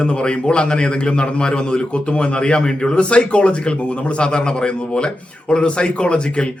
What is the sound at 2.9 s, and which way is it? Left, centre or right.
Speech, left.